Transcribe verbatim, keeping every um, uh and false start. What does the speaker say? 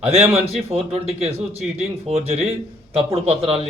అదే మనిషి four twenty case, cheating, forgery, తప్పుడు పత్రాలు.